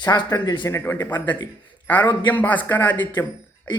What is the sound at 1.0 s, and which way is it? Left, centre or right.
A man's voice, left.